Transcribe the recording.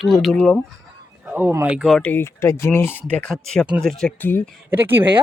তুলে ধরলাম। ও মাই গড, এই একটা জিনিস দেখাচ্ছি আপনাদের, এটা কি? এটা কি ভাইয়া?